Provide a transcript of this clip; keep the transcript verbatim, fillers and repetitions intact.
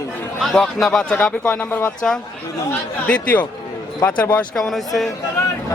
বকনা বাচ্চা। গাভীর কয় নাম্বার বাচ্চা? দ্বিতীয়। বাচ্চার বয়স কেমন হয়েছে?